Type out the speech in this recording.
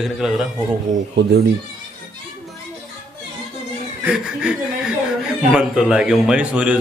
देखने का लग रहा हो देवनी मन तो लागे मैं सो रही।